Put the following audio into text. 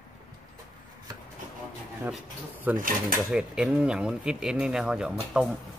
ครับ ส่วนประเภทเอ็นอย่างมันติดเอ็นนี่นะ เฮาจะเอามาต้ม